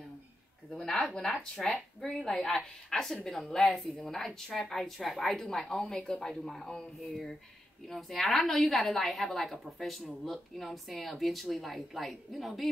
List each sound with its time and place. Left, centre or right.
0.7 s a woman's voice: centre